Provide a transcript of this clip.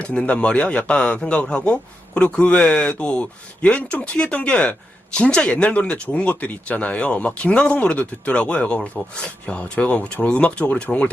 듣는단 말이야? 약간 생각을 하고, 그리고 그 외에도 얘는 좀 특이했던 게 진짜 옛날 노래인데 좋은 것들이 있잖아요. 막 김광석 노래도 듣더라고요. 얘가. 그래서 야, 저희가 뭐 저런 음악적으로 저런 걸.